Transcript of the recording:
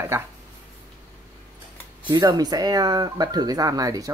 Cả. Thì giờ mình sẽ bật thử cái dàn này để cho.